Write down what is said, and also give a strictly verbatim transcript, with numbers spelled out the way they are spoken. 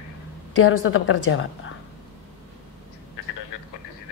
Dia harus tetap kerja, Pak. Ya, kita lihat kondisinya.